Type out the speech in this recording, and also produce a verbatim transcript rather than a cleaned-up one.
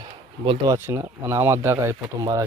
বলতে পারছি না, মানে আমার দেখা এই প্রথমবার।